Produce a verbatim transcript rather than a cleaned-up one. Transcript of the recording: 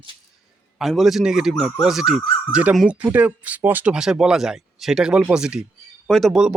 আমি বলেছি নেগেটিভ নয়, পজিটিভ। যেটা মুখ ফুটে স্পষ্ট ভাষায় বলা যায় সেটাকে বলে পজিটিভ। হয়তো।